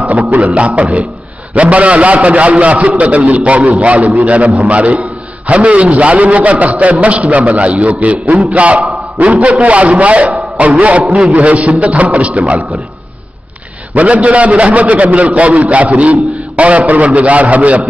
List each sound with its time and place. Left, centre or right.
0.6 s a man's voice: right
13.9 s a man's voice: right